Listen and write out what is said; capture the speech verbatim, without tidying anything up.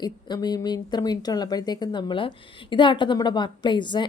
ഇത്ര മിനിറ്റ് ഉള്ളപ്പോഴത്തേക്കും നമ്മൾ ഇതാട്ടോ നമ്മുടെ വർക്ക് പ്ലേസ്.